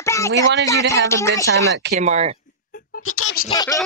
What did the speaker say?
We wanted you to have a good time at Kmart. He keeps taking.